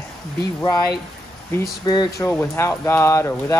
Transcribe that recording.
Be right, be spiritual without God or without.